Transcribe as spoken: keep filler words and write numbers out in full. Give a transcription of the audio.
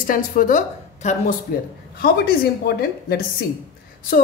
Stands for the thermosphere. How it is important? Let us see. So